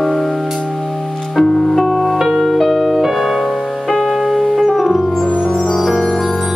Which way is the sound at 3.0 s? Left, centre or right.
Centre.